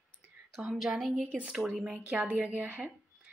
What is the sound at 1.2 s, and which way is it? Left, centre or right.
Speech, right.